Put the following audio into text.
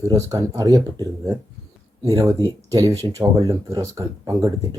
ഫിറോസ് ഖാൻ അറിയപ്പെട്ടിരുന്നത്. നിരവധി ടെലിവിഷൻ ഷോകളിലും ഫിറോസ് ഖാൻ പങ്കെടുത്തിട്ടുണ്ട്.